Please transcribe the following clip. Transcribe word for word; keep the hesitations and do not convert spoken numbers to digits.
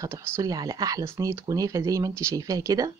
هتحصلي على أحلى صينية كنافه زي ما انت شايفاها كده.